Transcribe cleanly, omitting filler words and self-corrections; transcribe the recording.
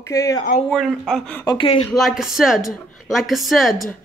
Okay, I word. Okay, like I said.